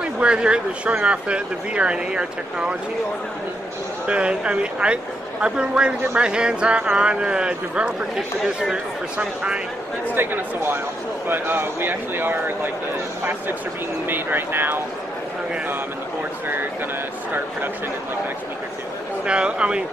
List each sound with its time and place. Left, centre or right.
0.0 s speech: centre
4.1 s speech: centre
10.1 s speech: right
19.2 s speech: centre